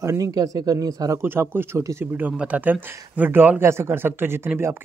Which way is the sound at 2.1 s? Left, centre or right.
Right.